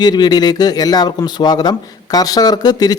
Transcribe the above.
പുതിയൊരു വീഡിയോയിലേക്ക് എല്ലാവർക്കും സ്വാഗതം. കർഷകർക്ക്.